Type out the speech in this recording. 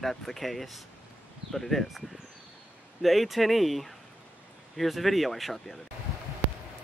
That's the case, but it is. The A-10E, here's a video I shot the other day.